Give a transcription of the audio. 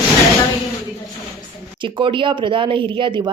ಬೆಳಗಾವಿಗೆ ಹೋದಿ. ಚಿಕ್ಕೋಡಿಯ ಪ್ರಧಾನ ಹಿರಿಯ ದಿವಾನ್.